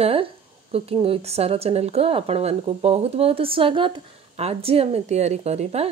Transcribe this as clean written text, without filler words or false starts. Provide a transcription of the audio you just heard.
Cooking with ସାରା ଚ୍ୟାନେଲକୁ ଆପଣମାନଙ୍କୁ ବହୁତ ବହୁତ ସ୍ୱାଗତ। ଆଜି ଆମେ ତିଆରି କରିବା।